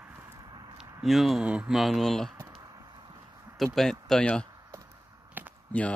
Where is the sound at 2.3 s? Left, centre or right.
Centre.